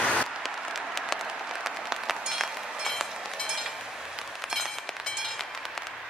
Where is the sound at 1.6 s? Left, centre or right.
Centre.